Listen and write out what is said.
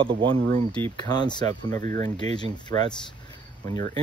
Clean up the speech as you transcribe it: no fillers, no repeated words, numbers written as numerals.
The one room deep concept whenever you're engaging threats, when you're